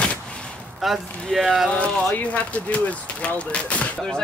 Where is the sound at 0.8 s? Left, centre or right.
Centre.